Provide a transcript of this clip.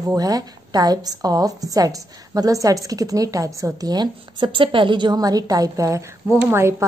वो है types of sets, मतलब सेट्स की कितनी टाइप्स होती हैं। सबसे पहली जो हमारी टाइप है वो हमारे पास।